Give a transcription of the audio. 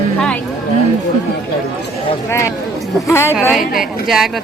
Hi. Bye. జాగ్రత్త.